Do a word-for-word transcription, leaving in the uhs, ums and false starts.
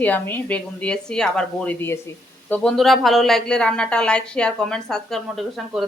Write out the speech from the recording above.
আমি বেগুন দিয়েছি, আবার বড়ি দিয়েছি। তো বন্ধুরা, ভালো লাগলে রান্নাটা like, share, comment, subscribe, notification করে।